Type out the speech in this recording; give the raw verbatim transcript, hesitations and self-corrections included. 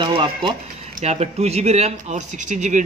हूँ आपको। यहाँ पे to G B RAM और sixteen G B.